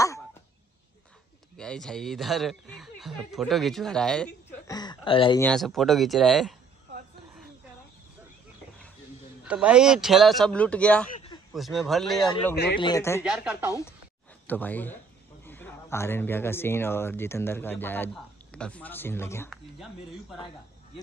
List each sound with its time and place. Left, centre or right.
1.6 s speech: centre
4.6 s speech: centre
5.4 s speech: centre
9.4 s speech: centre
11.1 s a sound: centre
11.5 s speech: centre
12.7 s speech: centre
13.2 s speech: centre
14.5 s speech: centre